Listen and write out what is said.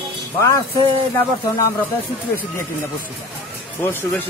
বাড়ছে না বাড়ছে না, আমরা তো শীত বেশি দিয়ে কিনা পড়ছি। পরশু বেশি।